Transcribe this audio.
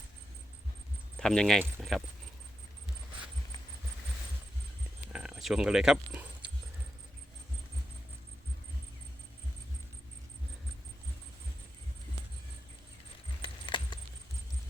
ทำยังไงนะครับ ชมกันเลยครับ